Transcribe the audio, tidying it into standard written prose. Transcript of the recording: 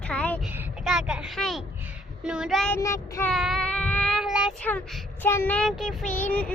แล้วก็กดให้ หนูด้วยนะคะ และช่อง channel กิฟิน